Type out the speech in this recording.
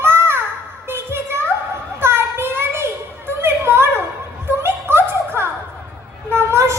মা, দেখে যাও, কাঠবিড়ালি, তুমি মরো, তুমি কচু খাও। নমস্কার।